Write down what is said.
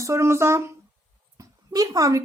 Sorumuza. Bir fabrika.